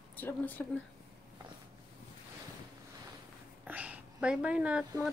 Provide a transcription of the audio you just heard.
Sleep na, sleep na. Bye-bye na, mga.